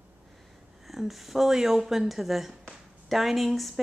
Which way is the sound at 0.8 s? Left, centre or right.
Centre.